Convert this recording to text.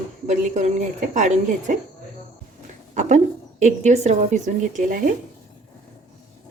बदली करून घ्यायचे, काढून घ्यायचे. आपण एक दिवस रवा भिजवून घेतलेला आहे.